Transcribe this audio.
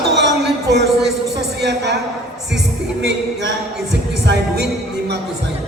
Ato ang Lead Force is usa siya ka systemic nga insecticide with nematicide.